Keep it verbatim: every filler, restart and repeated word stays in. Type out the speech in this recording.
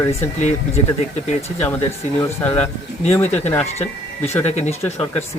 Recently যেটা দেখতে পেয়েছি যে আমাদের সিনিয়র স্যাররা নিয়মিত এখানে আসছেন। বিষয়টাকে নিশ্চয়ই সরকার।